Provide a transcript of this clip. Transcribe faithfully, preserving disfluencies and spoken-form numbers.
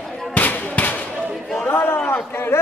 Por ahora.